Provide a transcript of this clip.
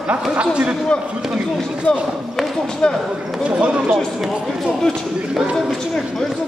Над гарч ирээд 237, 238, 239, 240, 241, 200.